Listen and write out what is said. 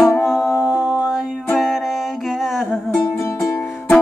Oh, are you ready, girl?